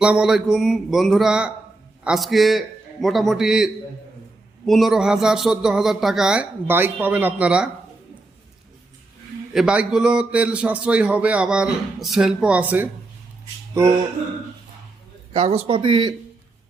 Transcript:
আসসালামু আলাইকুম বন্ধুরা, আজকে মোটামুটি 15,000 14,000 টাকায় বাইক পাবেন আপনারা। এই বাইকগুলো তেল সাশ্রয়ী হবে, আবার সেলফও আছে। তো কাগজপাতি।